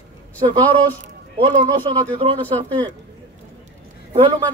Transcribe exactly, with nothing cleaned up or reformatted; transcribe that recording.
σε βάρος όλων όσων αντιδρούν σε αυτήν. Θέλουμε.